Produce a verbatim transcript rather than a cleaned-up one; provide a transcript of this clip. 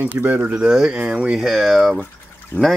Incubator today, and we have